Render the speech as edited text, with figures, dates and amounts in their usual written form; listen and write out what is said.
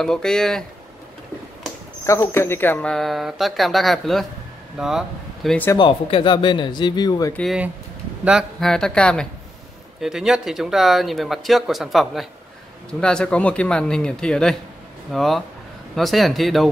Bộ cái các phụ kiện đi kèm Tascam DAC 2 Plus. Đó, thì mình sẽ bỏ phụ kiện ra bên để review về cái DAC 2 Tascam này. Thì thứ nhất thì chúng ta nhìn về mặt trước của sản phẩm này, chúng ta sẽ có một cái màn hình hiển thị ở đây. Đó, nó sẽ hiển thị đầu.